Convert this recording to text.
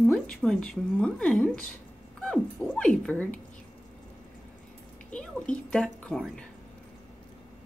Munch, munch, munch. Good boy, Birdie. You eat that corn.